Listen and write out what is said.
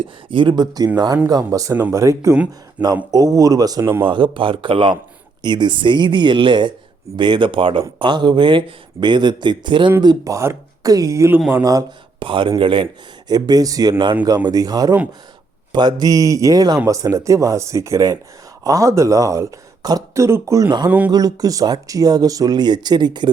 24ஆம் வசனம் வரைக்கும் நாம் ஒவ்வொரு வசனமாக பார்க்கலாம். இது செய்தி அல்ல, வேத பாடம். ஆகவே வேதத்தை திறந்து பார்க்க இயலுமானால் பாருங்களேன். எபேசியர் 4ஆம் அதிகாரம் 17ஆம் வசனத்தை வாசிக்கிறேன். ஆதலால் கர்த்தருக்குள் நான் உங்களுக்கு சாட்சியாக சொல்லி எச்சரிக்கிறது.